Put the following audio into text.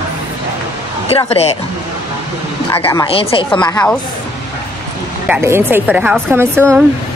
Get off of that. I got my intake for my house. Got the intake for the house coming soon.